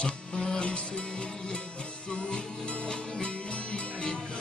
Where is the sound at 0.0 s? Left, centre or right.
Left.